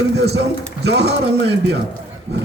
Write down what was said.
తెలుగుదేశం. జోహార్ అన్న ఎన్టీఆర్.